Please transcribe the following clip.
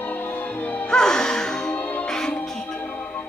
And kick.